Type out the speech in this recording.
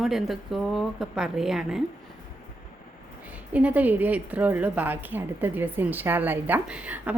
എന്തൊക്കെയോ ഒക്കെ പറയാണ്. ഇന്നത്തെ വീഡിയോ ഇത്രേ ഉള്ളൂ. ബാക്കി അടുത്ത ദിവസം ഇൻഷാ അല്ലാ ഇടാം. അപ്പോൾ.